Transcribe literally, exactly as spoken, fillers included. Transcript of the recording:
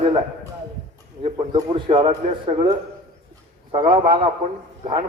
आहे. म्हणजे पंढरपूर शहरातले सगळं सगळा भाग आपण घाण.